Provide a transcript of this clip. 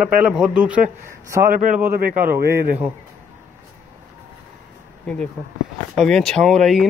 पहले बहुत धूप से सारे पेड़ पौधे बेकार हो गए। ये देखो, ये देखो, अब यहाँ छाँव रहेगी।